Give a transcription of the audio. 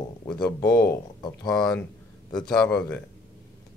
With a bowl upon the top of it.